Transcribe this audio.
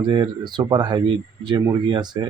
আমাদের super hybrid যে মুরগি আছে।